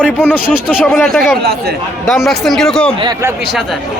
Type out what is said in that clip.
পরিপূর্ণ সুস্থ সবল একটা গাভী। দাম রাখছেন কিরকম? 1,20,000।